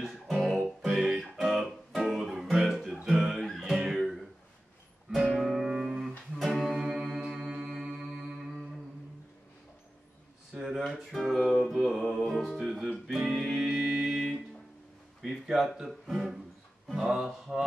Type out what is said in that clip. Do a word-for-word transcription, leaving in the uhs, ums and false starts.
All paid up for the rest of the year. Mm-hmm. Set our troubles to the beat. We've got the blues. Uh-huh.